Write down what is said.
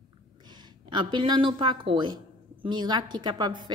Anpil nan nou pa kwè mirak ki kapab fèt.